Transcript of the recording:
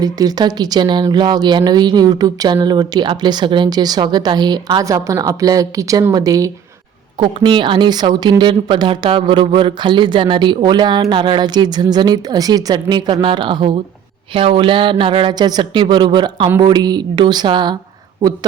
Tirtha kitchen and vlog या नवीन YouTube चॅनलवरती आपले सगळ्यांचे स्वागत आहे. आज आपण आपल्या किचनमध्ये कोकणी आणि साऊथ इंडियन पदार्थाबरोबर खाल्ली जाणारी ओल्या नारळाची झणझणीत अशी चटणी करणार आहोत. ह्या ओल्या नारळाच्या चटणीबरोबर आंबोळी, डोसा, उत्तम.